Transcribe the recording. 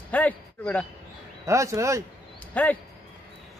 হেই বেটা। হ্যাঁ ছেলে। হেই।